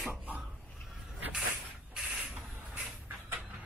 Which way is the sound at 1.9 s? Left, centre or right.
Centre.